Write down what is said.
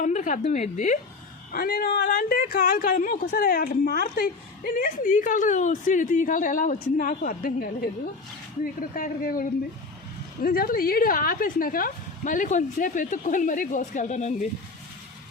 అందరికి అర్థమైద్ది. నేను అలా అంటే కాదు కాదమ్మా, ఒకసారి అట్లా మారుతాయి. నేను వేసింది ఈ కలర్ సీడ్ అయితే ఈ కలర్ ఎలా వచ్చింది నాకు అర్థం కాలేదు. నేను ఇక్కడ కాకరకాయ కూడా ఉంది. నేను చెప్పలే, ఈడు ఆపేసినాక మళ్ళీ కొంచెంసేపు ఎత్తుక్కొని మరీ కోసుకెళ్తానండి.